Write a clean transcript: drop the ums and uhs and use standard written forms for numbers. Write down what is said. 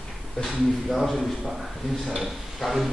El significado se dispara, quién sabe. Caben.